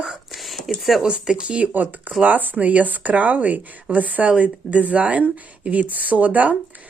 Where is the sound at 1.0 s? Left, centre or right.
Right.